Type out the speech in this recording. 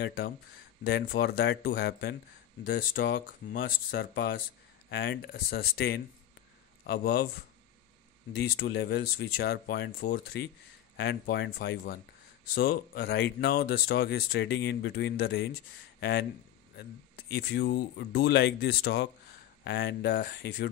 Term, then for that to happen, the stock must surpass and sustain above these two levels, which are 0.43 and 0.51. So right now the stock is trading in between the range, and if you do like this stock and if you